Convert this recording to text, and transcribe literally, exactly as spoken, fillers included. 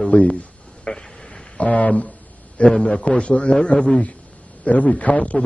Believe. Um, and of course, uh, every every council.